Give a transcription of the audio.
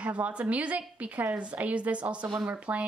I have lots of music because I use this also when we're playing.